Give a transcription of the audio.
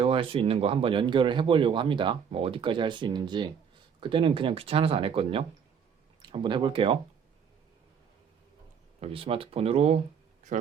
제어할 수 있는 거 한번 연결을 해보려고 합니다. 뭐 어디까지 할 수 있는지 그때는 그냥 귀찮아서 안 했거든요. 한번 해볼게요. 여기 스마트폰으로.